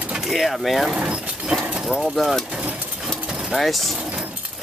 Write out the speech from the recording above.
Yeah, man. We're all done. Nice.